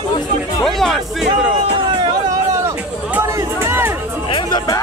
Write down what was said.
¿Cómo así, bro? What is this? In the back.